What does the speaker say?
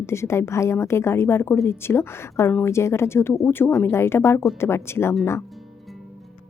উদ্দেশ্যে। তাই ভাই আমাকে গাড়ি বার করে দিচ্ছিল, কারণ ওই জায়গাটা যেহেতু উঁচু, আমি গাড়িটা বার করতে পারছিলাম না।